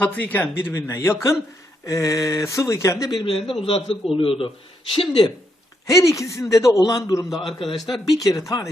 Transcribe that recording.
Katıyken birbirine yakın, sıvıyken de birbirlerinden uzaklık oluyordu. Şimdi her ikisinde de olan durumda arkadaşlar bir kere tane.